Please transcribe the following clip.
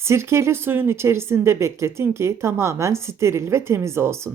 Sirkeli suyun içerisinde bekletin ki tamamen steril ve temiz olsun.